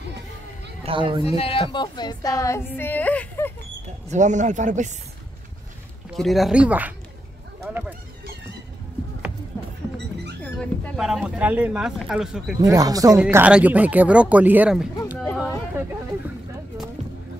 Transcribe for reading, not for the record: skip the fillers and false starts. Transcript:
Está bonito. Una gran bofetada, sí. Subámonos al faro, pues. Quiero ir arriba. Para mostrarle más a los suscriptores. Mira, son caras. Yo pensé que brócoli eran. No, cabecitas son.